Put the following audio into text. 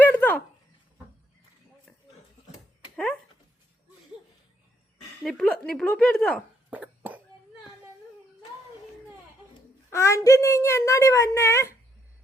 എടുത്തോ? ഏ, നിപ്ലൂപ്പി എടുത്തോ? ആന്റി, നീ ഇനി എന്നാടി വന്നേ?